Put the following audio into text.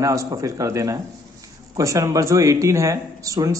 उसको फिर कर देना है। क्वेश्चन नंबर जो 18 है स्टूडेंट्स।